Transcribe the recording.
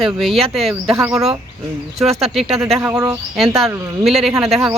ইয়াতে দেখা করো, চৌরাস্তার টেকটাতে দেখা করো, এনতার মিলের এখানে দেখা করো।